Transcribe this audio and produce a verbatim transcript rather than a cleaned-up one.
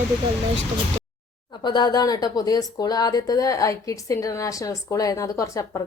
കൊല്ലം ഇഷ്ടപ്പെട്ടു. അപ്പോൾ അത് അതാണ് കേട്ടോ പുതിയ സ്കൂൾ. ആദ്യത്തേത് I kids international സ്കൂളായിരുന്നു. അത് കുറച്ച് അപ്പുറത്ത്.